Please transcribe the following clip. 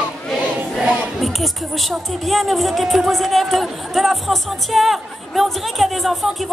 Mais qu'est-ce que vous chantez bien, mais vous êtes les plus beaux élèves de la France entière. Mais on dirait qu'il y a des enfants qui vont